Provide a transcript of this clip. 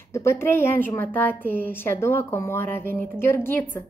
După 3 ani jumătate și a doua comoară a venit Gheorghiță.